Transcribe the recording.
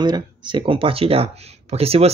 Você compartilhar. Porque se você